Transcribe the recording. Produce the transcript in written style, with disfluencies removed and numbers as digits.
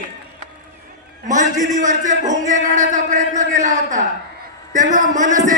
मस्जिदीवरचे भोंगे काढायचा प्रयत्न केला होता, तेव्हा मनसे.